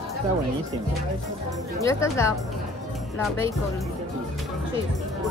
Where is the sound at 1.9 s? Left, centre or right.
Centre.